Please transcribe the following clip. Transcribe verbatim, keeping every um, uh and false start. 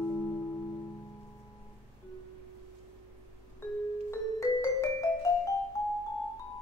(no speech)